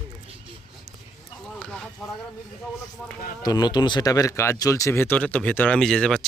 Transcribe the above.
তো নতুন সেট কাজ চলছে ভেতরে, তো ভেতরে আমি যেতে পারছি।